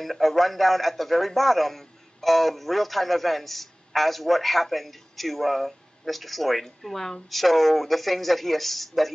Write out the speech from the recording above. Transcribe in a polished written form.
A rundown at the very bottom of real-time events as what happened to Mr. Floyd. Wow. So the things that he